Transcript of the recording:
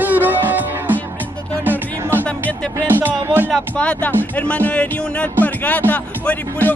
Te prendo todos los ritmos, también te prendo a vos la pata. Hermano, eres una alpargata, vos eres puro.